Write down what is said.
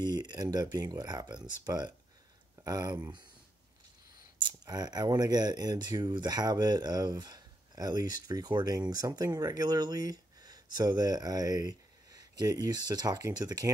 End up being what happens. But I want to get into the habit of at least recording something regularly so that I get used to talking to the camera.